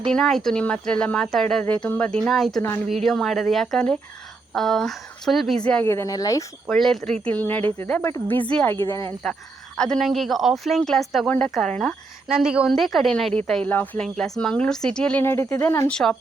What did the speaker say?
ದಿನ ಆಯಿತು ನಿಮ್ಮ ಹತ್ರ ಎಲ್ಲ ಮಾತಾಡದೆ, ತುಂಬ ದಿನ ಆಯಿತು ನಾನು ವೀಡಿಯೋ ಮಾಡದೆ. ಯಾಕಂದರೆ ಫುಲ್ ಬ್ಯುಸಿ ಆಗಿದ್ದೇನೆ. ಲೈಫ್ ಒಳ್ಳೆ ರೀತಿಯಲ್ಲಿ ನಡೀತಿದೆ, ಬಟ್ ಬ್ಯುಸಿ ಆಗಿದ್ದೇನೆ ಅಂತ. ಅದು ನನಗೆ ಈಗ ಆಫ್ಲೈನ್ ಕ್ಲಾಸ್ ತಗೊಂಡ ಕಾರಣ ನಂದೀಗ ಒಂದೇ ಕಡೆ ನಡೀತಾ ಇಲ್ಲ ಆಫ್ಲೈನ್ ಕ್ಲಾಸ್. ಮಂಗಳೂರು ಸಿಟಿಯಲ್ಲಿ ನಡೀತಿದೆ, ನನ್ನ ಶಾಪ್.